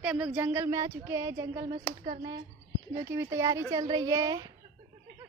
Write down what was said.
हम लोग जंगल में आ चुके हैं, जंगल में शूट करने, जो कि भी तैयारी चल रही है।